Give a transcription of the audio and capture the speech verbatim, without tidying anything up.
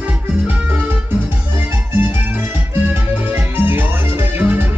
Y qué onda, qué onda.